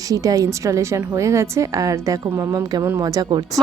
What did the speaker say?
এসিটা ইনস্টলেশন হয়ে গেছে। আর দেখো মাম্মাম কেমন মজা করছে।